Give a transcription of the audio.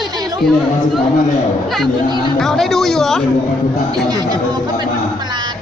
ที่แรกว่าสิเขามาแล้วที่นี่อาหาร เอาได้ดูอยู่เหรอ เลยลงไปคุณตั้งก่อนครับเลยสิกลับมา